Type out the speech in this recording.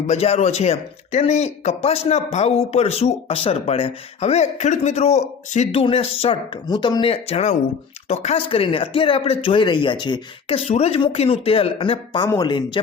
બજારો છે તેની કપાસના ભાવ ઉપર શું અસર પડે? હવે ખેડૂત મિત્રો, સીધું ને સટ હું તમને જણાવું તો ખાસ કરીને અત્યારે આપણે જોઈ રહ્યા છીએ કે સૂરજમુખીનું તેલ અને પામોલીન જે